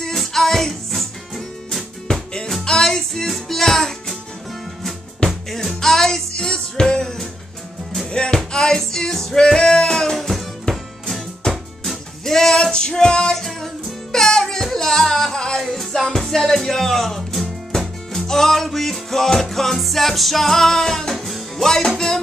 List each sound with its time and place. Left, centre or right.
0.0 s music: centre
2.1 s music: left
5.5 s music: centre
6.3 s music: left
10.1 s music: centre
11.4 s music: centre
12.3 s a sound: centre
12.7 s music: centre
13.4 s music: centre
15.6 s music: centre